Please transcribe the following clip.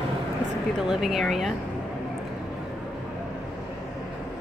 This would be the living area.